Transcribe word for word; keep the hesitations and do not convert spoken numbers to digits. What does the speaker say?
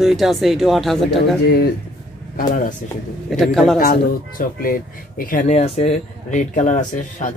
এটা আছে, এটাও আট হাজার টাকা। যে কালার আছে শুধু, এটা কালার আছে, কালো চকলেট, এখানে আছে রেড কালার আছে, সাদা।